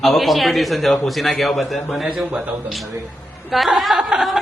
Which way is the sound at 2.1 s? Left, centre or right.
Centre.